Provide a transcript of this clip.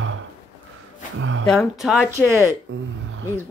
Don't touch it. He's